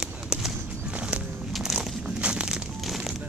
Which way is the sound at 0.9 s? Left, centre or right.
Right.